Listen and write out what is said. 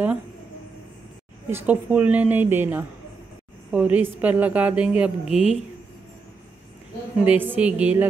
इसको फूलने नहीं देना। और इस पर लगा देंगे अब घी, देसी घी।